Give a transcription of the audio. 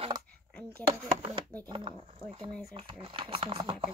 I'm gonna get like an organizer for Christmas and my birthday.